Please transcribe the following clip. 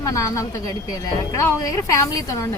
మా నాన్నలతో గడిపేయాలి, అక్కడ ఒక దగ్గర ఫ్యామిలీతో ఉండాలి.